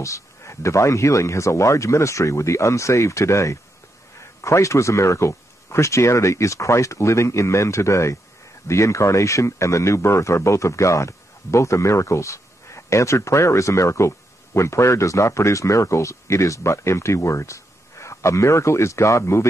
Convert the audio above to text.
Divine healing has a large ministry with the unsaved today. Christ was a miracle. Christianity is Christ living in men today. The incarnation and the new birth are both of God, both are miracles. Answered prayer is a miracle. When prayer does not produce miracles, it is but empty words. A miracle is God moving.